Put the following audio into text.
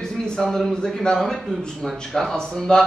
Bizim insanlarımızdaki merhamet duygusundan çıkan aslında.